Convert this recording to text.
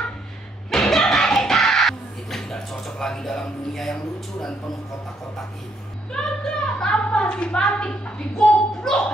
Itu tidak cocok lagi dalam dunia yang lucu dan penuh kotak-kotak ini. Gagah, tampan, simpatik, tapi goblok.